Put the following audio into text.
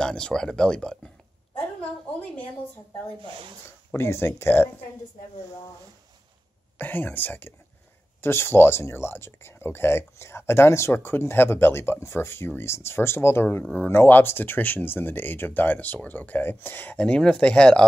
Dinosaur had a belly button? I don't know. Only mammals have belly buttons. What do you think, Kat? My friend is never wrong. Hang on a second. There's flaws in your logic, okay? A dinosaur couldn't have a belly button for a few reasons. First of all, there were no obstetricians in the age of dinosaurs, okay? And even if they had